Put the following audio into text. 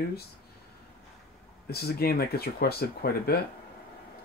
This is a game that gets requested quite a bit.